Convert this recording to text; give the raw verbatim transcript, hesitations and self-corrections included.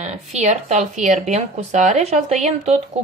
Fiert, îl fierbem cu sare și îl tăiem tot cu.